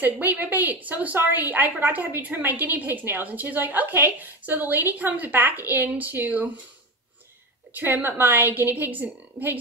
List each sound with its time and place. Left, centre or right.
0.0 s a woman's voice: right
7.7 s a woman's voice: right